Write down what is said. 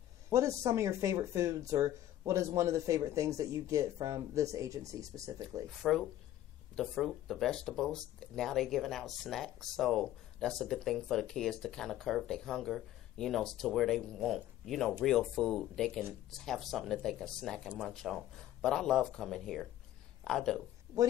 What is some of your favorite foods, or what is one of the favorite things that you get from this agency specifically? Fruit, the vegetables. Now they're giving out snacks, so that's a good thing for the kids to kind of curb their hunger, to where they want, real food. They can have something that they can snack and munch on. But I love coming here. I do. What